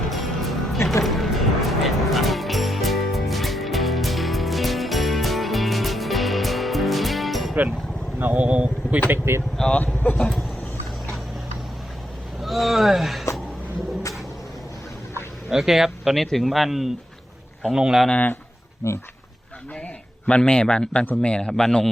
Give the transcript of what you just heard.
เพื่อนเราคุยเป็กติด อ๋อ โอเคครับ ตอนนี้ถึงบ้านของนงแล้วนะฮะ นี่ บ้านแม่ บ้านแม่บ้านคุณแม่นะครับ บ้านนง